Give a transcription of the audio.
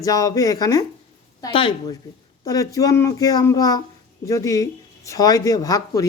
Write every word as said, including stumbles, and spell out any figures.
যা হবে এখানে তাই বসবে। তাহলে চুয়ান্নকে আমরা যদি ছয় দিয়ে ভাগ করি।